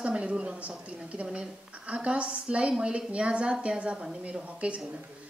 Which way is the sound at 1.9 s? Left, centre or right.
Right.